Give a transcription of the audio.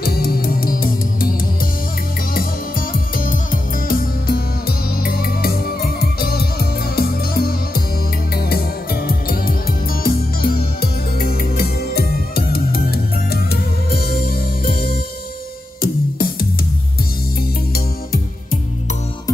(no speech)